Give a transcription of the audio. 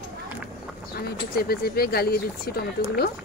আমি একটু চেপে চেপে গালিয়ে দিচ্ছি টমেটোগুলো।